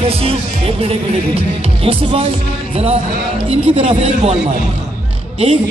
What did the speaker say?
एक मिनट, एक मिनट, एक मिनट। यूसुफ भाई, जरा इनकी तरफ एक बॉल मार, एक।